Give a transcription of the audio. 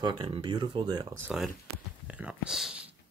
Fucking beautiful day outside, and I'm